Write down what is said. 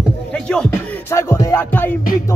Yo salgo de acá invicto.